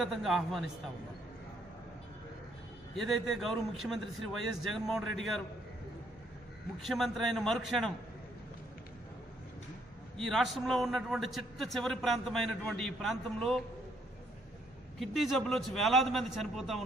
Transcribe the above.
ఆహ్వానిస్తా ఉన్నాం. ఏదైతే గౌరవ ముఖ్యమంత్రి శ్రీ వైఎస్ జగన్మోహన్ రెడ్డి గారు ముఖ్యమంత్రి అయిన మరుక్షణం ఈ రాష్ట్రంలో ఉన్నటువంటి చిట్ట చివరి ప్రాంతమైనటువంటి ఈ ప్రాంతంలో కిడ్నీ జబ్బులు వచ్చి వేలాది మంది చనిపోతూ.